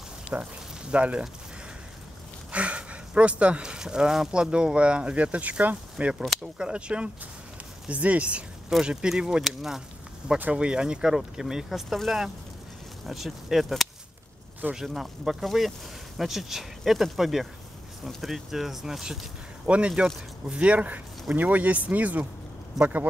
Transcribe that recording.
Так, далее. Просто плодовая веточка, мы ее просто укорачиваем. Здесь тоже переводим на боковые, они короткие, мы их оставляем. Значит, этот тоже на боковые. Значит, этот побег, смотрите, значит, он идет вверх, у него есть снизу боковой.